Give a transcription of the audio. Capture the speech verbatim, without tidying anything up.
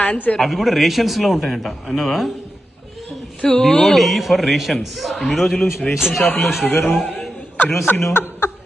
Answer. అవి కూడా rations లో ఉంటాయంట, అన్నవా? B O D for rations. ఇన్ని రోజులు రేషన్ షాప్ లో షుగరు, కిరోసిన్.